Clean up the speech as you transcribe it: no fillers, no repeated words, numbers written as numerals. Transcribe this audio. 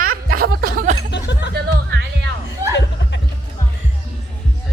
จ้าบ่ต้อง เชื้อโรคหายแล้ว